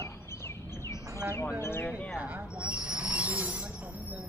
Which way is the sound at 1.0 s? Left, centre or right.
Right.